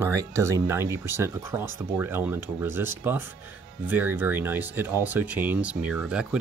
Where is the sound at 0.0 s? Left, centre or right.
Centre.